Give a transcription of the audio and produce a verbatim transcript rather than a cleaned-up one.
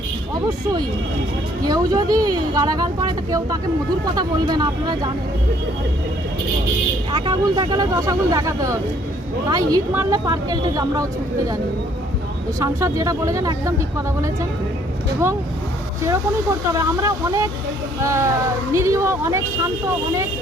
অবশ্যই কেউ যদি গালাগাল করে তো কেউ তাকে মধুর কথা বলবে না, আপনারা জানেন। এক আঙুল দেখালে দশ আঙুল দেখাতে হবে। তাই ইট মারলে পার্কেলটে আমরাও ছুটতে জানি। তো সাংসদ যেটা বলেছেন একদম ঠিক কথা বলেছেন এবং সেরকমই করতে হবে। আমরা অনেক আহ, নিরীহ, অনেক শান্ত, অনেক।